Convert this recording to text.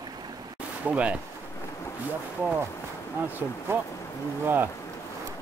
Bon ben, il n'y a pas un seul pas, on va.